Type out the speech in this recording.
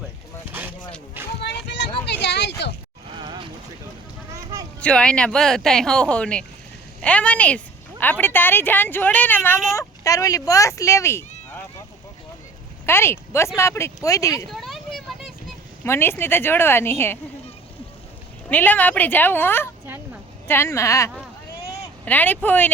જો આઈના બધાય હવ હવ ને. એ મનીષ, આપણી તારી જાન જોડે ને મામો, તાર ઓલી બસ લેવી કારી બસમાં આપણી કોઈ દી મનીષની તો જોડવાની હે. નીલમ, આપણી જાવું હો જાનમાં. હા, રાણી ફોઈ.